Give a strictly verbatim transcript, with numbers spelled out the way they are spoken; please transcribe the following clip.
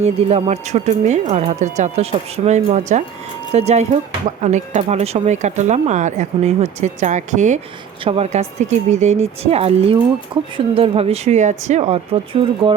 দিল আমার ছোট মেয়ে, আর হাতের চা তো সবসময় মজা। তো যাই হোক, অনেকটা ভালো সময় কাটালাম। আর এখনই হচ্ছে চা খেয়ে সবার কাছ থেকে বিদায় নিচ্ছি। আর লিউ খুব সুন্দরভাবে শুয়ে আছে, আর প্রচুর গরম।